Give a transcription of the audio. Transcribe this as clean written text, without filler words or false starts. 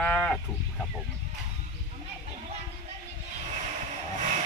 ธุครับผม